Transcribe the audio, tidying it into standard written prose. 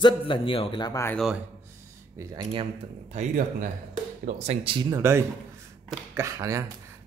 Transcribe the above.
Rất là nhiều cái lá bài rồi để anh em thấy được là cái độ xanh chín ở đây tất cả nhá.